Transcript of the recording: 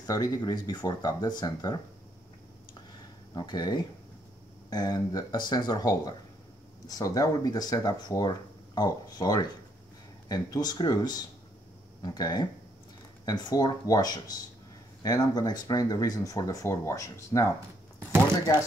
30 degrees before top dead center. Okay, and a sensor holder. So that will be the setup for, oh, sorry, and two screws, okay, and four washers. And I'm going to explain the reason for the four washers. Now, for the gas